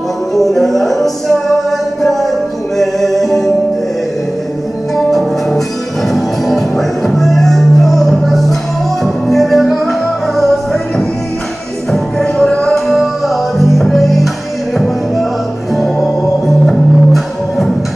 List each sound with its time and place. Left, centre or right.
0.3 s music: centre
2.8 s music: centre
4.9 s music: centre
12.7 s music: centre
15.7 s music: centre